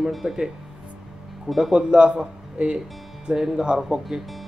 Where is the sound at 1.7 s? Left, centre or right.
Right.